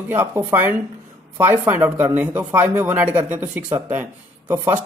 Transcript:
कि आपको 5 find out करने हैं, तो 5 में 1 ऐड करते हैं तो 6 आता है। तो फर्स्ट।